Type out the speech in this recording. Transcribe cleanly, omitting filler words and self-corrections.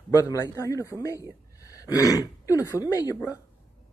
Brother be like, no, you look familiar. You look familiar, bro.